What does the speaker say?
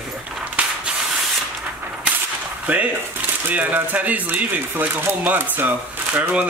Bam! So yeah, now Teddy's leaving for like a whole month, so for everyone